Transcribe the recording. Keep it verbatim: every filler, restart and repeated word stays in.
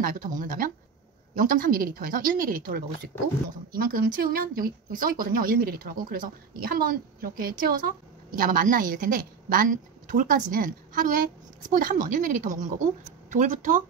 나이부터 먹는다면 영 점 삼 밀리리터에서 일 밀리리터를 먹을 수 있고, 이만큼 채우면 여기, 여기 써 있거든요. 일 밀리리터라고. 그래서 이게 한번 이렇게 채워서 이게 아마 만 나이일 텐데 만 돌까지는 하루에 스포이드 한 번 일 밀리리터 먹는 거고, 돌부터.